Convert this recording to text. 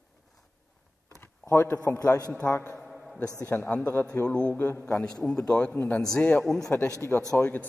Heute vom gleichen Tag lässt sich ein anderer Theologe, gar nicht unbedeutend und ein sehr unverdächtiger Zeuge